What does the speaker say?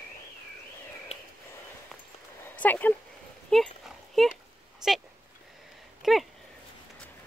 Sit, come. Here. Here. Sit. Come here.